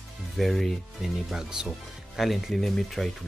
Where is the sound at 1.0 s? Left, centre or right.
Centre.